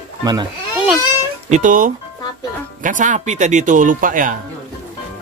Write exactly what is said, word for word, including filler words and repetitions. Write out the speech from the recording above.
Mana? Ini. Itu? Sapi. Kan sapi tadi itu, lupa ya.